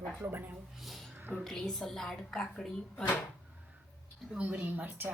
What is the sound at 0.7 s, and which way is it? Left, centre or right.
Speech, centre.